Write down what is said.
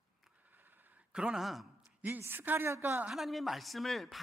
그러나 이 스가랴가 하나님의 말씀을